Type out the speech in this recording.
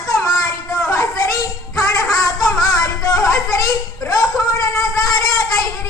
मारितो हसरी, खाण हाक मारितो हसरी, रोखून नजर. कैरी.